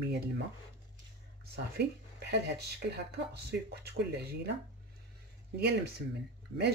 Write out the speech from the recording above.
الماء صافي بحال هذا الشكل هكا خصو تكون العجينة ديال المسمن. ما.